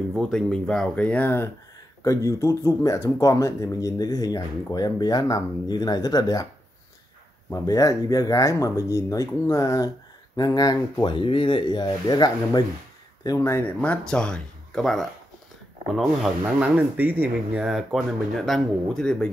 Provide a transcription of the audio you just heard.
Mình vô tình mình vào cái kênh YouTube giupme.com ấy, thì mình nhìn thấy cái hình ảnh của em bé nằm như thế này rất là đẹp. Mà bé như bé gái mà mình nhìn nó cũng ngang ngang tuổi với lại bé gạo nhà mình. Thế hôm nay lại mát trời các bạn ạ. Mà nó hởng nắng nắng lên tí thì mình con nhà mình đang ngủ, thế thì mình.